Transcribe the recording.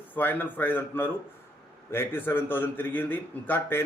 Final price అంటున్నారు. 87,000 తిరిగింది. ఇంకా 10.